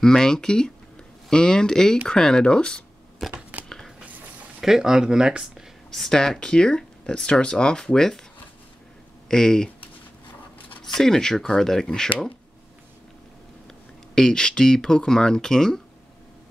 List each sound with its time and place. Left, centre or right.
0.0 s speech: centre
3.2 s a sound: centre
3.6 s biting: centre
4.6 s speech: centre
5.9 s speech: centre
9.3 s speech: centre
10.9 s speech: centre
14.1 s speech: centre